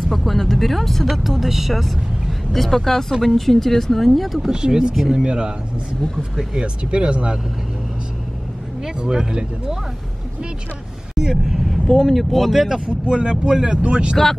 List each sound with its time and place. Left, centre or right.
0.1 s speech: centre
4.4 s speech: centre
6.5 s speech: right
8.8 s speech: centre
11.1 s speech: centre
11.9 s speech: centre
12.8 s speech: right